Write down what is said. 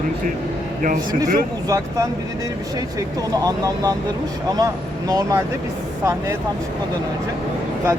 Görüntü yansıdı. Şimdi çok uzaktan birileri bir şey çekti, onu anlamlandırmış ama normalde biz sahneye tam çıkmadan önce zaten.